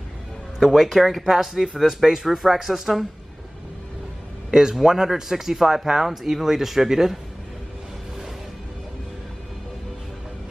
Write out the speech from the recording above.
The weight carrying capacity for this base roof rack system is 165 pounds evenly distributed.